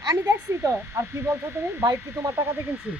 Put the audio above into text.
আমি দেখছি তো। আর কি বলছো তুমি? বাইক কি তোমার টাকাতে কিনছি?